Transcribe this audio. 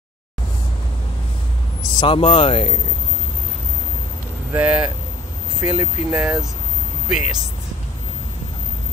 Samay, the Philippines best.